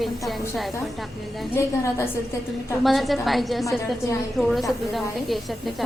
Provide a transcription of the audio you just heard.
वेलची आणि जायफळ टाकलेलं आहे. जे घरात असेल ते तुम्ही टाकू तुम्हाला जर शकता. पाहिजे असेल तर तुम्ही माझ्याकडे जे आहे ते थोडंसं दुधामध्ये केशरचे.